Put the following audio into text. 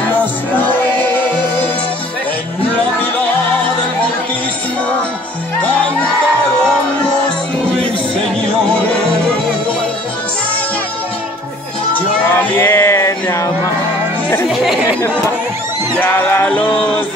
Las flores en la pila del bautismo cantaron los ruiseñores. Ya viene amaneciendo, ya la luz.